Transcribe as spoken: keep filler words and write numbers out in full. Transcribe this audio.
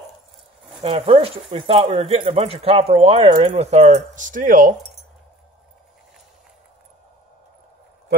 And at first we thought we were getting a bunch of copper wire in with our steel.